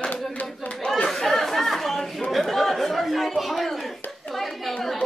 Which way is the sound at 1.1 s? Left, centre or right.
Centre.